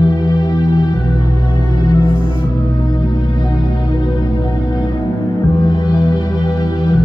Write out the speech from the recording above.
(no speech)